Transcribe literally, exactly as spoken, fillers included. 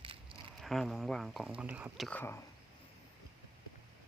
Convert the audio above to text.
หาหมองวางกล่องก่อนเด้อครับจะเข้า